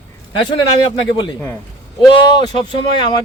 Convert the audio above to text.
হ্যাঁ শুনেন, আমি আপনাকে বলি, ও সবসময় আমাকে।